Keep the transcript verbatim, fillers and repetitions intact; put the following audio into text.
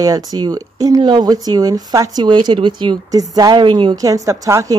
To you, in love with you, infatuated with you, desiring you, can't stop talking.